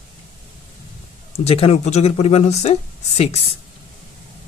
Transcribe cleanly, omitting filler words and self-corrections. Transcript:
যেখানে উপযোগের পরিমাণ হচ্ছে 6।